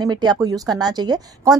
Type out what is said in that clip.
मिट्टी आपको यूज़ करना चाहिए, कौन।